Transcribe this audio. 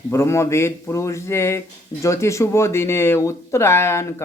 ব্রহ্মবিদ পুরুষ যে জ্যোতিশুভ দিনে উত্তরায়ণ।